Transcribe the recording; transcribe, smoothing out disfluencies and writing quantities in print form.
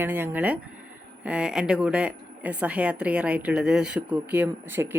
ഞങ്ങൾ. എന്റെ കൂടെ സഹയാത്രികരായിട്ടുള്ളത് ഷുക്കൂക്കിയും.